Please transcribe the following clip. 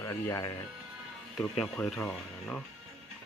အဲ့ဒီရသူတို့ပြန်ခွဲထွက်သွားတယ်နော်။